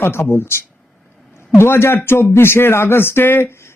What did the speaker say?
কথা বলছি। 2024-এর আগস্টে।